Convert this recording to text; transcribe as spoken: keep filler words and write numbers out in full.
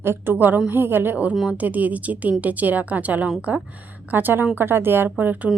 একটু গরম হয়ে গেলে ওর মধ্যে দিয়ে দিচ্ছি তিনটে চেরা কাঁচা লঙ্কা। কাঁচা লঙ্কাটা দেওয়ার পর একটু।